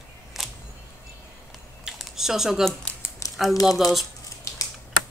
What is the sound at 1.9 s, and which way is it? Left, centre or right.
Typing, centre.